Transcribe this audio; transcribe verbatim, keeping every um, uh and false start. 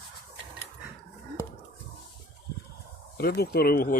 Редуктори углові.